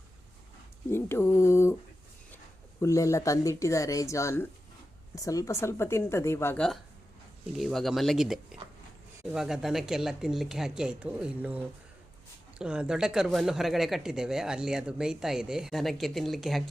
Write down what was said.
Mint ಹುಲ್ಲೆಲ್ಲ ತಂದಿಟ್ಟಿದ್ದಾರೆ John. ಸ್ವಲ್ಪ ಸ್ವಲ್ಪ ತಿಂತದೆ ಇವಾಗ. ಈಗ ಇವಾಗ ಮಲಗಿದೆ. ಇವಾಗ ದನಕ್ಕೆಲ್ಲ ತಿನ್ನಲಿಕ್ಕೆ ಹಾಕಿ ಆಯಿತು. ಇನ್ನು ದೊಡ್ಡ ಕರುವನ್ನು ಹೊರಗಡೆ ಕಟ್ಟಿದ್ದೇವೆ, ಅಲ್ಲಿ ಅದು ಮೇಯ್ತಾ ಇದೆ. ದನಕ್ಕೆ ತಿನ್ನಲಿಕ್ಕೆ ಹಾಕಿ.